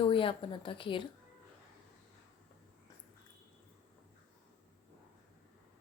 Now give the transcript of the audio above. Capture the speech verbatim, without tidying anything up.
घेऊया आपण आता खीर.